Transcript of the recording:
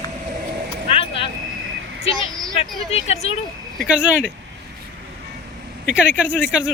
ఆగు, ఆగు. చిన్న ప్రకృతి, ఇక్కడ చూడు. ఇక్కడ చూడండి, ఇక్కడ ఇక్కడ చూడు, ఇక్కడ చూడు.